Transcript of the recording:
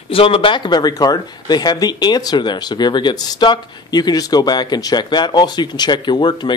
Is on the back of every card, they have the answer there. So if you ever get stuck, you can just go back and check that. Also, you can check your work to make